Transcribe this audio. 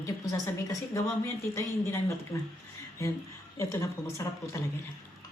Hindi po sasabihin kasi gawa mo yan, tita, hindi namin matikman. Ayan, ito na po, masarap po talaga yan.